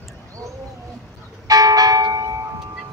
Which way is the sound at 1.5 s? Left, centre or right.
Right.